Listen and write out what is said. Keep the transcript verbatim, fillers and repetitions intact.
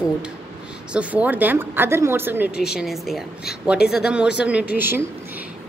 Food. So for them other modes of nutrition is there. What is other modes of nutrition?